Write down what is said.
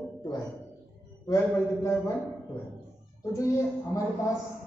12, 12 multiply 1 12। तो जो ये हमारे पास।